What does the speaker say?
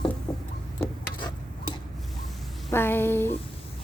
Bye.